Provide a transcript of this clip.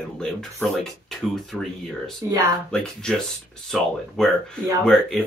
Lived for like 2-3 years. Yeah. Like just solid. Where if